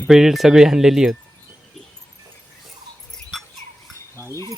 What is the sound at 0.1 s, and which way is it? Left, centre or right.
Speech, centre.